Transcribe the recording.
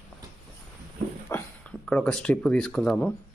ఇక్కడ ఒక స్ట్రిప్ తీసుకుందాము.